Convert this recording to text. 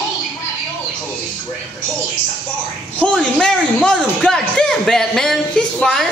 Holy ravioli. Holy grammar. Holy safari. Holy Mary, Mother of God, damn Batman, he's fine.